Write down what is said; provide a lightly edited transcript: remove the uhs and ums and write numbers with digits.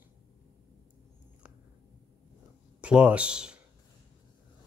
Plus.